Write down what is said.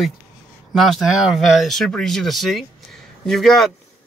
Nice to have. It's super easy to see. You've got